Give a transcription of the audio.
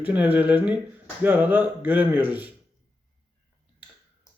Bütün evrelerini bir arada göremiyoruz.